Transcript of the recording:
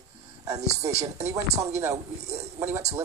And his vision. And he went on, when he went to Liverpool.